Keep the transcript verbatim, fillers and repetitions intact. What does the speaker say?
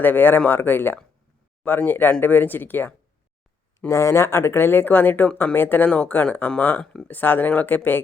വേറെ മാർഗ്ഗമില്ല പറഞ്ഞ് രണ്ടുപേരും ചിരിക്കുക. നയന അടുക്കളയിലേക്ക് വന്നിട്ടും അമ്മയെ തന്നെ നോക്കുകയാണ്. അമ്മ സാധനങ്ങളൊക്കെ പാക്ക്.